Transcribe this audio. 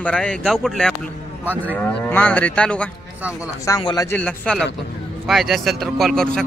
Number आहे. गाव कुठलं आहे आपलं? मांजरी. मांजरी, तालुका? सांगोला. सांगोला, जिल्हा सोलापूर. पाहिजे असेल तर कॉल करू शकता.